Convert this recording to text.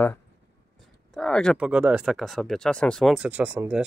Także pogoda jest taka sobie. Czasem słońce, czasem deszcz.